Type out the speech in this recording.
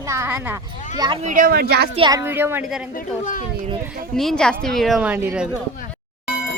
ನಾನಾ? ಯಾರು ವಿಡಿಯೋ ಮಾಡಿ ಜಾಸ್ತಿ, ಯಾರು ವಿಡಿಯೋ ಮಾಡಿದ್ದಾರೆ ಅಂತ ತೋರಿಸ್ತೀನಿ ಇರು. ನೀನು ಜಾಸ್ತಿ ವಿಡಿಯೋ ಮಾಡಿರೋದು.